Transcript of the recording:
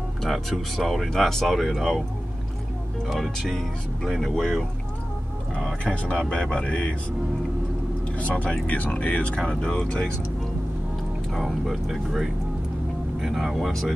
Not too salty, not salty at all. All the cheese blended well. I can't say nothing bad about the eggs. Sometimes you can get some eggs kind of dull tasting, but they're great. And I want to say